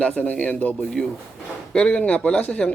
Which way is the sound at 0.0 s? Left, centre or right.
Centre.